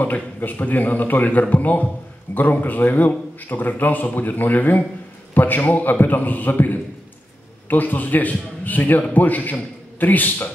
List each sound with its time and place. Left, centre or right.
0.0 s a man's voice: left